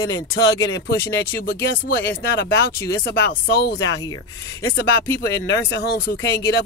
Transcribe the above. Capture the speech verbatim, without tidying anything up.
And tugging and pushing at you. But guess what? It's not about you. It's about souls out here. It's about people in nursing homes who can't get up.